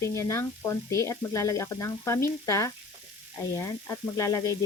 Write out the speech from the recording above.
Yan ng konti at maglalagay ako ng paminta. Ayan, at maglalagay din